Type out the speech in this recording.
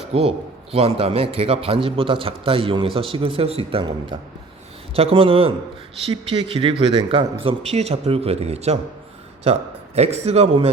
구한 다음에 걔가 반지름보다 작다 이용해서 식을 세울 수 있다는 겁니다. 자, 그러면은 CP의 길이를 구해야 되니까 우선 P의 좌표를 구해야 되겠죠. 자, X가 뭐면